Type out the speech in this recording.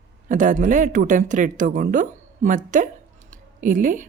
ಅದಾದಮೇಲೆ 2 times thread ತೊಗೊಂಡು ಮತ್ತೆ ಇಲ್ಲಿ.